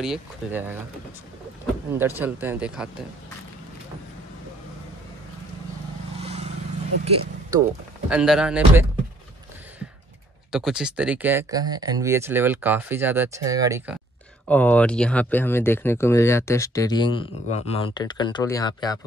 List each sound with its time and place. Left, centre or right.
0.0 s speech: centre
1.9 s speech: centre
6.1 s vehicle: right
8.1 s speech: centre
10.5 s speech: centre
14.5 s speech: centre